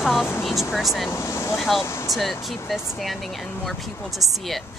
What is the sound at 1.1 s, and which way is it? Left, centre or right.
Speech, left.